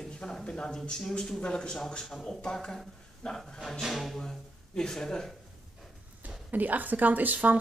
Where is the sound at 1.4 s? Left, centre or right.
Centre.